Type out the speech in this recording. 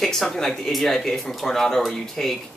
Take something like the Idiot IPA from Coronado, or you take